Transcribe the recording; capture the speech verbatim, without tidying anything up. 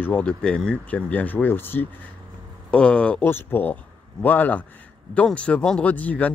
Joueurs de P M U qui aiment bien jouer aussi euh, au sport. Voilà. Donc ce vendredi vingt.